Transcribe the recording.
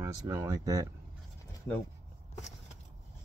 Smelling like that. Nope.